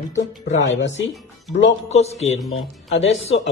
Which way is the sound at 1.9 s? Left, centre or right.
Left.